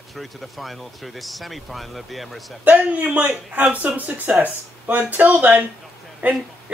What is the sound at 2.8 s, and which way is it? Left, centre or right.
A woman's voice, right.